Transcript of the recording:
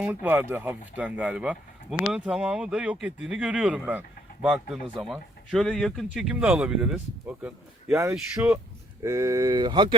Vardı hafiften galiba. Bunların tamamı da yok ettiğini görüyorum ben baktığınız zaman. Şöyle yakın çekim de alabiliriz. Bakın yani şu hakikaten.